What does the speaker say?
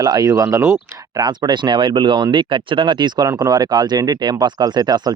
500. Transportation అవైలబుల్గా ఉంది. ఖచ్చితంగా తీసుకోవాలనుకున్న వారికి కాల్ చేయండి. Time pass calls అయితే అసలు.